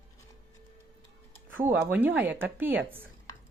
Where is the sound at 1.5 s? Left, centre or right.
Centre.